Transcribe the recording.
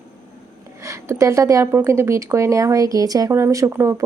তো তেলটা দেওয়ার পর কিন্তু বিট করে নেওয়া হয়ে গিয়েছে। এখন আমি শুকনো।